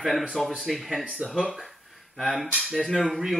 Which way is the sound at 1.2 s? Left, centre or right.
Right.